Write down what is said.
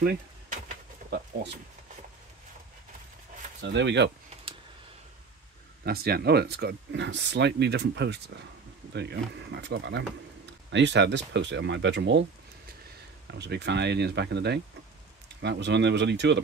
But awesome. So there we go. That's the end. Oh, it's got a slightly different poster. There you go. I forgot about that. I used to have this poster on my bedroom wall. I was a big fan of Aliens back in the day. That was when there was only two of them.